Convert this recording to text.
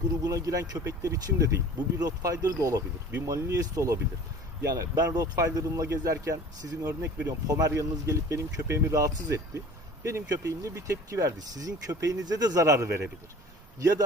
Grubuna giren köpekler için de değil. Bu bir Rottweiler de olabilir, bir Malinois de olabilir. Yani ben Rottweiler'ımla gezerken sizin, örnek veriyorum, Pomeryan'ınız gelip benim köpeğimi rahatsız etti. Benim köpeğim de bir tepki verdi. Sizin köpeğinize de zarar verebilir. Ya da